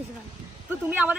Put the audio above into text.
তো তুমি আমাদের।